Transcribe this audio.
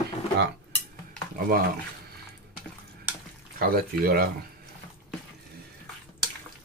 啊，咁啊靠得住㗎啦。